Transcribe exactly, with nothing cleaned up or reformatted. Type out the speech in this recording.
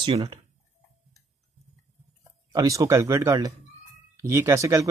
Unit. अब इसको calculate कर ले, ये कैसे कैलकुलेट।